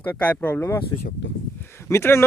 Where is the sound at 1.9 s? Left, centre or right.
Left.